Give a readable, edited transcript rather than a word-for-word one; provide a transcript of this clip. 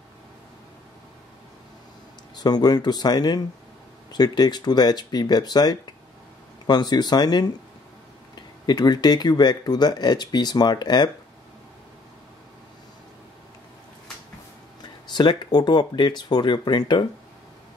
So I'm going to sign in. So it takes to the HP website. Once you sign in, it will take you back to the HP Smart app. Select auto updates for your printer.